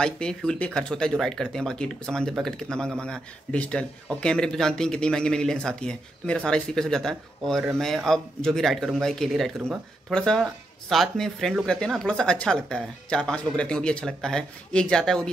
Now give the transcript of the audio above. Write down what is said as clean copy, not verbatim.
Bike पे fuel पे खर्च होता है जो राइड करते हैं। बाकी सामान जब करके कितना महंगा महंगा डिजिटल और कैमरे में तो जानते हैं कितनी महंगी महंगी लेंस आती है। तो मेरा सारा इसी पे सब जाता है। और मैं अब जो भी राइड करूँगा अकेले राइड करूँगा। थोड़ा सा साथ में फ्रेंड लोग रहते हैं ना, थोड़ा सा अच्छा लगता है। 4-5 लोग रहते हैं वो भी अच्छा लगता है, एक जाता है वो भी।